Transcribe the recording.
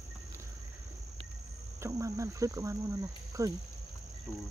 ចង់បានคลิปក៏បានមកនោះឃើញ។